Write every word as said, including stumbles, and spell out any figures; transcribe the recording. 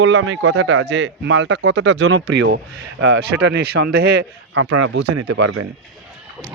বললাম এই কথাটা যে মালটা কতটা জনপ্রিয়, সেটা নিঃসন্দেহে আপনারা বুঝে নিতে পারবেন।